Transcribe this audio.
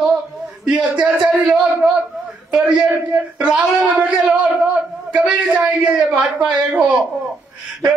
ये अत्याचारी लोग और ये रावण में बैठे लोग कभी नहीं चाहेंगे ये भाजपा एक हो।